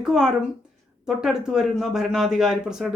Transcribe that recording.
മിക്കവാറും തൊട്ടടുത്ത് വരുന്ന ഭരണാധികാരി പ്രസിഡന്റ്.